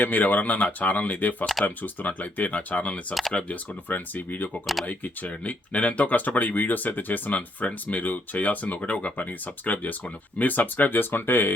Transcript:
మీరు ఎవరన్నా నా ఛానల్ని ఇదే ఫస్ట్ టైం చూస్తున్నట్లయితే నా ఛానల్ని సబ్స్క్రైబ్ చేసుకోండి ఫ్రెండ్స్. ఈ వీడియోకి ఒక లైక్ ఇచ్చేయండి. నేను ఎంతో కష్టపడి ఈ వీడియోస్ అయితే చేస్తున్నాను ఫ్రెండ్స్. మీరు చేయాల్సింది ఒకటే ఒక పని, సబ్స్క్రైబ్ చేసుకోండి. మీరు సబ్స్క్రైబ్ చేసుకుంటే